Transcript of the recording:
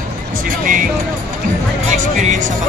Posibleng ma-experience sa.